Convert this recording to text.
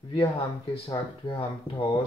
Wir haben gesagt, wir haben 1000.